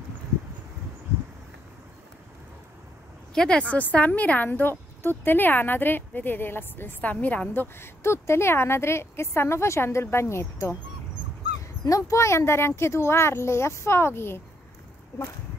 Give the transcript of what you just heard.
Che adesso sta ammirando tutte le anatre, vedete, sta ammirando tutte le anatre che stanno facendo il bagnetto. Non puoi andare anche tu, Harley, affoghi! Ma...